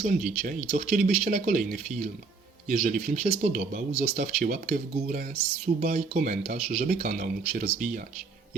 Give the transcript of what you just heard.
Sądzicie i co chcielibyście na kolejny film. Jeżeli film się spodobał, zostawcie łapkę w górę, suba i komentarz, żeby kanał mógł się rozwijać.